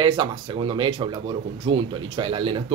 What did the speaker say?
Ma secondo me c'è un lavoro congiunto lì, cioè l'allenatore.